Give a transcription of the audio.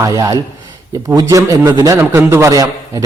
ആയാൽ 0 എന്നതിനെ നമുക്ക് എന്ത് പറയാം?